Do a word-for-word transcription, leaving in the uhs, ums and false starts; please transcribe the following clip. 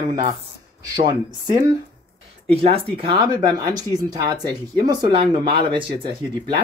Meinung nach schon Sinn. Ich lasse die Kabel beim Anschließen tatsächlich immer so lang. Normalerweise ist jetzt ja hier die Platte.